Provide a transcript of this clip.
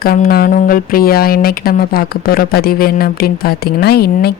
வணக்கம். நான் உங்கள் பிரியா. இன்றைக்கி நம்ம பார்க்க போகிற பதிவு என்ன அப்படின்னு பார்த்தீங்கன்னா, இன்றைக்கி